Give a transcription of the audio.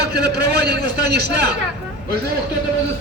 Як тебе проводять в останній шлях? Можливо, хто тебе.